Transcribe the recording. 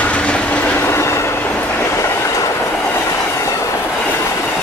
(no speech)